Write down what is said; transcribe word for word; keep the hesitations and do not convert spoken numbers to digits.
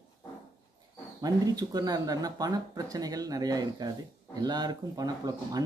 மந்திரி சுக்கிரனாக இருந்தாருன்னா பண பிரச்சனைகள் நிறையா இருக்காது. எல்லாருக்கும் பணப்புழக்கம்.